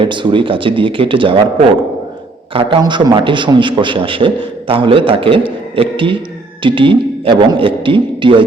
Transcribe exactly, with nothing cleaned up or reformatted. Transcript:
ছুরি কাঁচি দিয়ে কেটে যাওয়ার পর কাটা অংশ মাটির সংস্পর্শে আসে, তাহলে তাকে একটি টিটি এবং একটি টিআই।